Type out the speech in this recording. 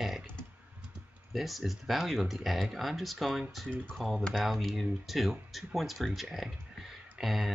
Egg. This is the value of the egg. I'm just going to call the value 2, 2 points for each egg. And